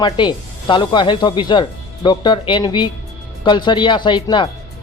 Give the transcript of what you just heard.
માટે તાલુકા health officer doctor NV Kalsariya સહિતના.